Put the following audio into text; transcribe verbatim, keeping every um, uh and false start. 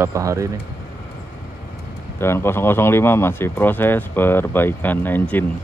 Beberapa hari ini. Dan nol nol lima masih proses perbaikan engine.